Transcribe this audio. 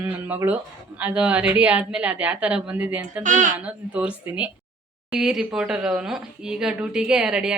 ನನ್ನ ಮಗಳು. ಅದು ರೆಡಿ ಆದಮೇಲೆ ಅದು ಯಾವ ಥರ ಬಂದಿದೆ ಅಂತಂದು ನಾನು ತೋರಿಸ್ತೀನಿ. TV reporter ಅವನು ಈಗ ಡ್ಯೂಟಿಗೆ ರೆಡಿ.